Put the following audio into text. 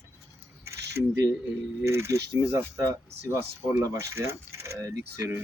Şimdi geçtiğimiz hafta Sivasspor'la başlayan lig serüveni.